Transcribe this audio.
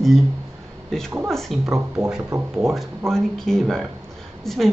Gente, como assim proposta? Proposta? Proposta de quê, velho? Disse, meu